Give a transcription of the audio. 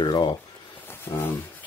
At all.